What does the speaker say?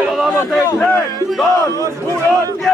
Lo damos en 3, 2, 1,